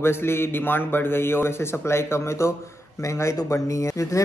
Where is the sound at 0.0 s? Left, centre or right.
Left.